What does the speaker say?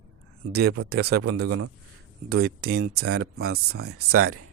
2-এর পর থেকে 6 পর্যন্ত গুনো, 2 3 4 5 6 4।